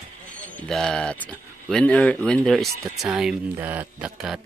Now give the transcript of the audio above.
That when there is the time that the cat